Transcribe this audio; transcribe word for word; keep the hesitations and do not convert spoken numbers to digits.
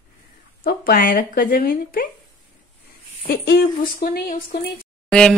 ओ पाए रखो जमीन पे। ए, ए उसको नहीं, उसको नहीं।